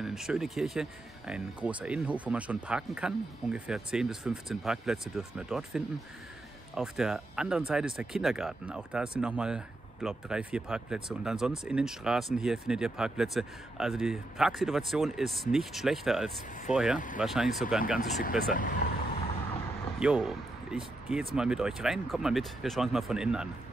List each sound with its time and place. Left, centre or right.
0.0 s speech: centre
18.5 s speech: left
20.0 s speech: centre